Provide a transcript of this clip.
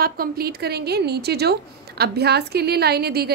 आप कंप्लीट करेंगे। नीचे जो अभ्यास के लिए लाइनें दी गई।